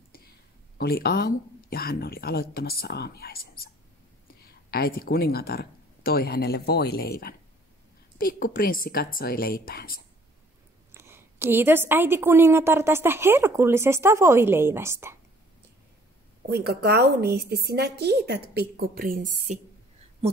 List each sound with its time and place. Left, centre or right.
0.7 s speech: left
10.9 s a woman's voice: centre
16.4 s a woman's voice: right